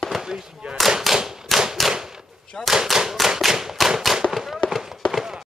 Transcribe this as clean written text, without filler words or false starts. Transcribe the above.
Please.